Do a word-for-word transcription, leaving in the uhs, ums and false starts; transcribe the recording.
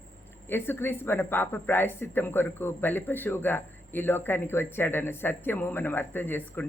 యేసుక్రీస్తు మన పాప ప్రాయశ్చిత్తం కొరకు బలిపశువుగా ఈ లోకానికి వచ్చాడన్న సత్యము మనం అర్థం చేసుకుంటాం.